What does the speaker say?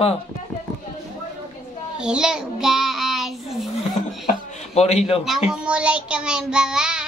Pa. Hello guys. Puro hello. Namumulay kami baba.